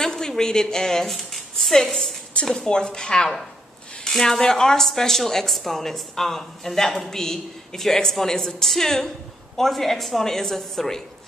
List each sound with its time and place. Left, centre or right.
0.0 s a woman's voice: centre
1.1 s a sound: centre
2.4 s a woman's voice: centre